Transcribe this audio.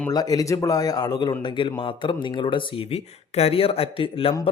എലിജിബിളായ ആളുകളുണ്ടെങ്കിൽ മാത്രം നിങ്ങളുടെ CV career@lumber.